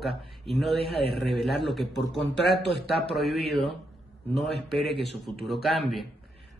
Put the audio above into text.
Y no deja de revelar lo que por contrato está prohibido, no espere que su futuro cambie.